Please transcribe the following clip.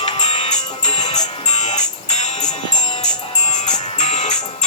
มันไม่ใช่แค่ปี่เซียะคุณผู้ชมจำสตางค์ได้ไหมนี่คือตัวเปิด